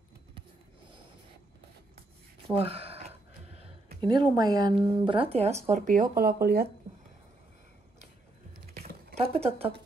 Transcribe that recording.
Wah, ini lumayan berat ya Scorpio kalau aku lihat. Tapi tetap.